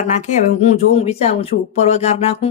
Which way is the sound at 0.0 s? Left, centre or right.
Left.